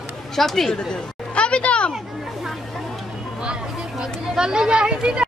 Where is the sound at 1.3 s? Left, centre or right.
Left.